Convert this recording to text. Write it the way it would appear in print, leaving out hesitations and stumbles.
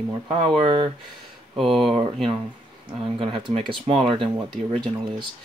More power, or, you know, I'm gonna have to make it smaller than what the original is.